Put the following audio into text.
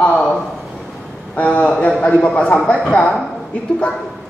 Yang tadi Bapak sampaikan itu kan.